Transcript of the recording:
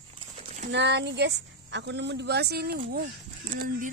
Nah, ini guys, aku nemu di bawah sini. Wow, balon biru.